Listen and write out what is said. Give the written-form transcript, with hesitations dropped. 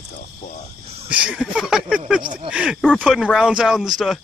The fuck? We're putting rounds out and stuff.